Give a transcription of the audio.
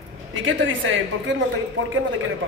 ¿Y qué te dice? ¿Por qué no te quiere pagar?